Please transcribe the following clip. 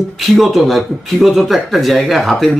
কুক্ষিগত নয়, কুক্ষিগত তো একটা জায়গায় হাতের।